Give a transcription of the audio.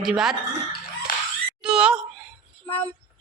भात. तू.